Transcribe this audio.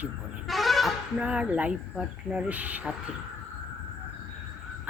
জীবনে আপনার লাইফ পার্টনারের সাথে।